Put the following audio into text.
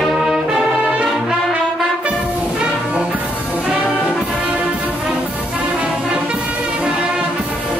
(no speech)